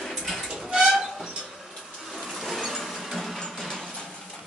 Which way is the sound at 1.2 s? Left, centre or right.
Centre.